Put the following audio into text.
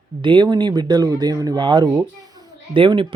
దేవుని బిడ్డలు, దేవుని వారు, దేవుని.